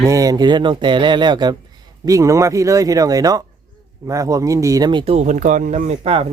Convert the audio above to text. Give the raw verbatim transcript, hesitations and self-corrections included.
แม่นคือเฮือนน้องแต่แล้วแล้วก็ วิ่งลงมาพี่เลยพี่น้องเอ้ยเนาะ มาร่วมยินดีน้ำมีตู้เพิ่นก่อนน้ำมีป้าเพิ่น.